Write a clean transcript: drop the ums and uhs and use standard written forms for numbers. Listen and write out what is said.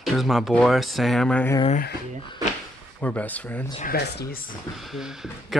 There's my boy Sam right here. Yeah. We're best friends. Besties. Yeah.